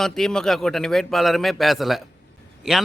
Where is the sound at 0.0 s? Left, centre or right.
Centre.